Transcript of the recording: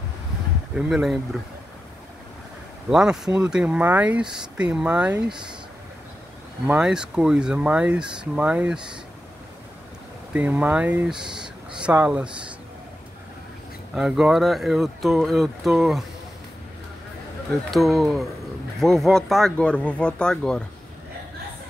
Eu me lembro. Lá no fundo tem mais coisa, tem mais salas. Agora eu tô, vou voltar agora, vou voltar agora.